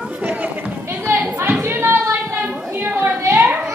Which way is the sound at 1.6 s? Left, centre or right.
Right.